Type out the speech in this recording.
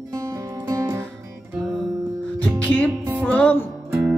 To keep from.